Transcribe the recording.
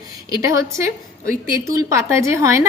এটা হচ্ছে ওই তেঁতুল পাতা যে হয় না।